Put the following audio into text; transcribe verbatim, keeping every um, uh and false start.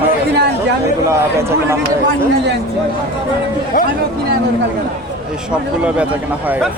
এগুলা বেচা কেনা হয়ে গেছে। এই সবগুলো বেচা কেনা হয়ে গেছে।